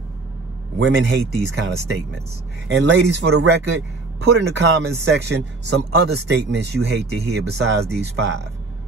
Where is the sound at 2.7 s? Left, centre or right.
Right.